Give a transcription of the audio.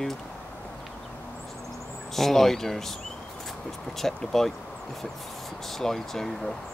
Sliders, which protect the bike if it slides over.